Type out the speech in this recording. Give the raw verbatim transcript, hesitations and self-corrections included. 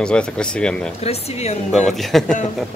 Называется красивенная. Красивенная. Да, вот я. Да.